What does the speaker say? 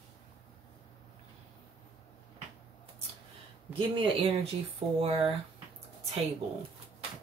Give me an energy for table.